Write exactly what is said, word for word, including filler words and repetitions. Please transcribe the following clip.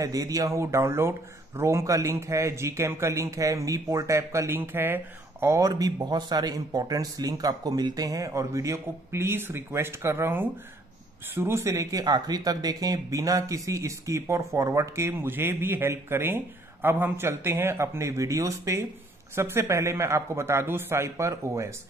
दे दिया हूँ। डाउनलोड रोम का लिंक है, जी कैम का लिंक है, मी पोल टैब का लिंक है और भी बहुत सारे इंपॉर्टेंट लिंक आपको मिलते हैं। और वीडियो को प्लीज रिक्वेस्ट कर रहा हूं शुरू से लेके आखिरी तक देखें, बिना किसी स्किप और फॉरवर्ड के, मुझे भी हेल्प करें। अब हम चलते हैं अपने वीडियोस पे। सबसे पहले मैं आपको बता दूं साइपर ओएस।